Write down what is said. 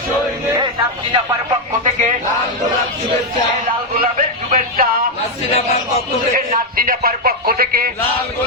নাসরিন আপার পক্ষ থেকে লাল গোলাপের শুভেচ্ছা। নাসরিন আপার পক্ষ থেকে।